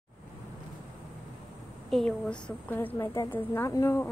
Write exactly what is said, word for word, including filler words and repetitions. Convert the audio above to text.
Hey, yo, what's up, guys? My dad does not know.